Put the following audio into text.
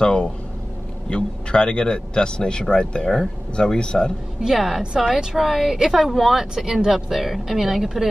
So you try to get a destination right there? Is that what you said? Yeah, so I try, if I want to end up there, I mean, I could put it.